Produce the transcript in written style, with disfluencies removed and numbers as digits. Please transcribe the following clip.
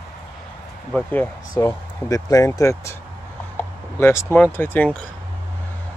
But yeah, so they planted last month, I think.